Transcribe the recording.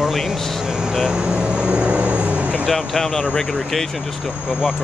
Orleans, and come downtown on a regular occasion just to walk